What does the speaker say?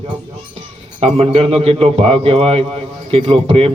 આ મંડળનો કેટલો ભાવ કહેવાય, કેટલો પ્રેમ.